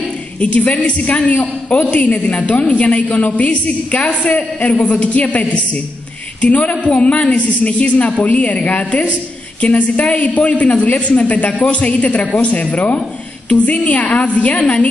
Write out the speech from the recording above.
Η κυβέρνηση κάνει ό,τι είναι δυνατόν για να ικανοποιήσει κάθε εργοδοτική απαίτηση. Την ώρα που ο Μάνεση συνεχίζει να απολύει εργάτες και να ζητάει οι υπόλοιποι να δουλέψουν με 500 ή 400 ευρώ, του δίνει άδεια να ανοίξει.